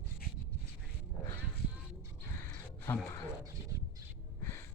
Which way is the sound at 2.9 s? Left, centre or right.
Left.